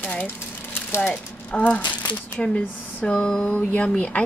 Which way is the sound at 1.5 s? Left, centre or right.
Left.